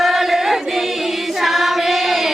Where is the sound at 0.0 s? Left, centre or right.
Centre.